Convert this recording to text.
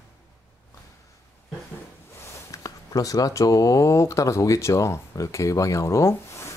플러스가 쭉 따라서 오겠죠. 이렇게 이 방향으로.